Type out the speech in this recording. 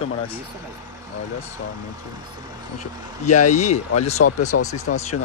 Moraes? Isso mesmo. Olha só, muito, muito. E aí, olha só, pessoal, vocês estão assistindo.